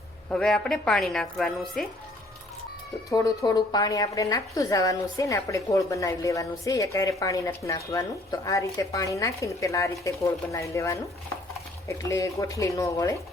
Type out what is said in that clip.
હવે આપણે પાણી નાખવાનું છે. તો થોડું થોડું પાણી આપણે નાખતું જવાનું છે ને આપણે ગોળ બનાવી લેવાનું છે. એકારે પાણી નથી નાખવાનું. તો આ રીતે પાણી નાખીને પહેલાં આ રીતે ગોળ બનાવી લેવાનું, એટલે ગોઠલી ન વળે.